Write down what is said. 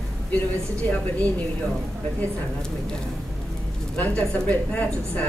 University Albany New York ประเทศสหรัฐอเมริกา หลังจากสำเร็จแพทย์ศึกษา